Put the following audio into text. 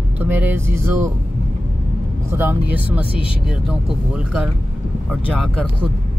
तो मेरे अज़ीज़ो, खुदावंद यीशु मसीह शागिर्दों को बोलकर और जाकर ख़ुद।